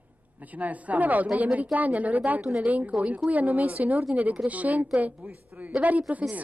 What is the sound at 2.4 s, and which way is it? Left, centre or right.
Speech, centre.